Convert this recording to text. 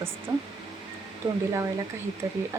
असतं. तोंडी लावायला काहीतरी.